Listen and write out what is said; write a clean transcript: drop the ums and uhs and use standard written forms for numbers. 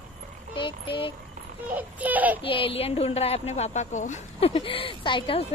Take take. ये alien ढूंढ रहा है अपने पापा को साइकिल से।